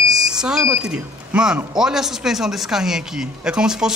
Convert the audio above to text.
Sai a bateria. Mano, olha a suspensão desse carrinho aqui. É como se fosse